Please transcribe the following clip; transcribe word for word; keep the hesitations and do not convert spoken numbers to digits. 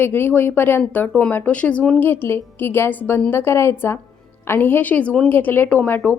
वेगळी होईपर्यंत टोमॅटो शिजवून घेतले की गॅस बंद करायचा आणि हे शिजवून घेतलेले टोमॅटो.